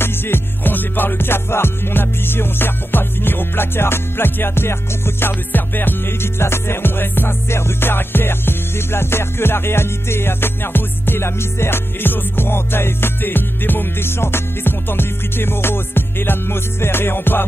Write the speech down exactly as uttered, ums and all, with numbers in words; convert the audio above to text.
Pigé, rongé par le cafard, on a pigé, on gère pour pas finir au placard. Plaqué à terre contre car le cerbère évite la serre, on reste sincère de caractère. Déblatère que la réalité, avec nervosité, la misère et choses courantes à éviter. Des mômes déchantent et se contentent d'effriter moroses, et l'atmosphère est en bas.